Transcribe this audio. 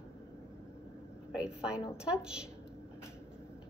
For a final touch.